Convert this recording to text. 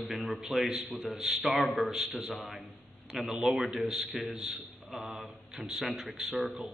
Been replaced with a starburst design, and the lower disc is a concentric circle.